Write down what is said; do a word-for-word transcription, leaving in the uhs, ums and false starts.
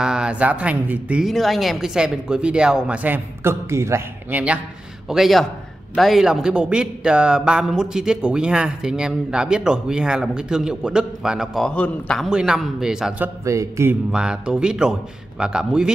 À, giá thành thì tí nữa anh em cứ xem bên cuối video mà xem, cực kỳ rẻ anh em nhé. Ok chưa? Đây là một cái bộ bit uh, ba mươi mốt chi tiết của Wiha, thì anh em đã biết rồi, Wiha là một cái thương hiệu của Đức và nó có hơn tám mươi năm về sản xuất về kìm và tô vít rồi, và cả mũi vít.